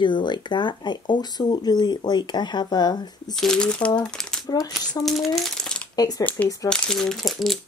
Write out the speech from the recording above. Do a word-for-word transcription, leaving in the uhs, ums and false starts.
Really like that. I also really like, I have a Zoeva brush somewhere. Expert Face Brush from Real Technique.